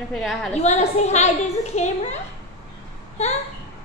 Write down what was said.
Figure out how to You want to say hi to the camera? Huh?